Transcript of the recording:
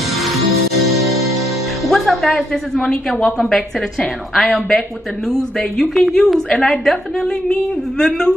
What's up guys, this is Monique and welcome back to the channel. I am back with the news that you can use, and I definitely mean the news.